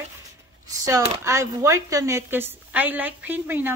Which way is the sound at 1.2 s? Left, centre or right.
Centre.